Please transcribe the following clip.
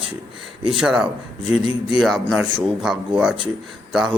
এছাড়াও যেদিক দিয়ে আপনার সৌভাগ্য আছে তা।